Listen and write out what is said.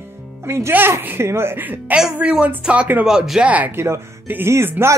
I mean, Jack, you know, everyone's talking about Jack, you know, he's not